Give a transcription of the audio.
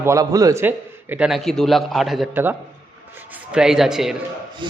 বলা ভুল হয়েছে, এটা নাকি 2,08,000 টাকা প্রাইস আছে এর।